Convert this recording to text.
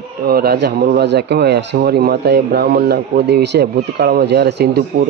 રાજા મરુ રાજા કહેવાય. સિંહોરી માતા એ બ્રાહ્મણના કુળદેવી છે. ભૂતકાળમાં જ્યારે સિંધુપુર.